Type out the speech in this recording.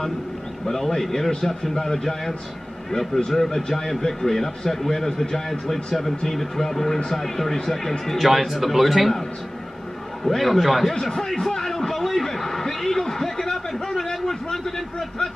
But a late interception by the Giants will preserve a Giant victory. An upset win as the Giants lead 17-12. We're inside 30 seconds. The Giants are the blue team? Wait a minute. Giants. Here's a free fly. I don't believe it. The Eagles pick it up, and Herman Edwards runs it in for a touchdown.